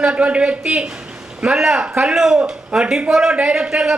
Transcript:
ఉన్నటువంటి వ్యక్తి, మళ్ళా కళ్ళు డిపోలో డైరెక్టర్గా.